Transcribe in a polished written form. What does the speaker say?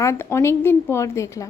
অনেক দিন পর দেখলাম।